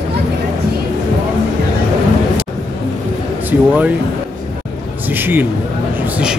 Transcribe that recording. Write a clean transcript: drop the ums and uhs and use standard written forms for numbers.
CY سيشيل.